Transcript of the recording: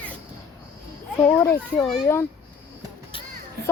Sonraki oyun.